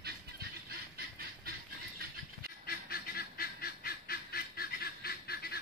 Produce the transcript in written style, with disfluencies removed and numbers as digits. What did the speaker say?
(no speech)